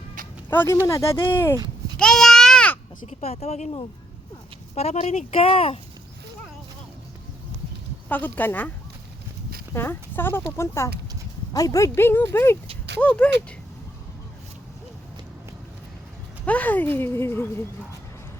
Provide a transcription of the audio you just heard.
Tawagin mo na, Daddy. Kaya! Oh, sige pa, tawagin mo. Para marinig ka. Pagod ka na? Ha? Saan ka ba pupunta? Ay, bird, Bing! Oh, bird! Oh, bird! Ay!